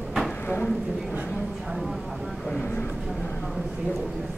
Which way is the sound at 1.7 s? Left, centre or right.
Centre.